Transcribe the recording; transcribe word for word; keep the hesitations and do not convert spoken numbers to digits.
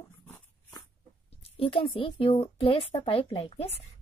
You can see if you place the pipe like this,